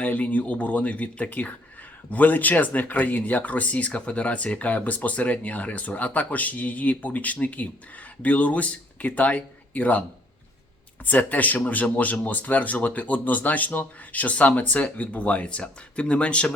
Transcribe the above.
Лінію оборони від таких величезних країн, як Російська Федерація, яка є безпосередній агресор, а також її помічники: Білорусь, Китай, Іран. Це те, що ми вже можемо стверджувати однозначно, що саме це відбувається. Тим не менше,